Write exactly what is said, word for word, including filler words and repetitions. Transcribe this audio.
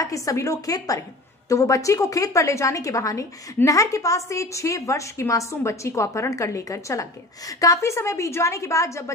कि सभी लोग खेत पर हैं, तो वो बच्ची को खेत पर ले जाने के बहाने नहर के पास से छह वर्ष की मासूम बच्ची को अपहरण कर लेकर चला गया। काफी समय बीत जाने के बाद जब।